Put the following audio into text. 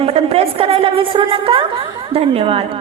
Button press करायला विसरू नका. धन्यवाद.